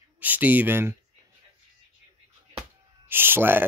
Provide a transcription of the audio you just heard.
Steven slash.